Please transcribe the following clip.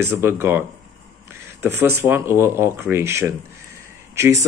Invisible God, the firstborn over all creation. Jesus.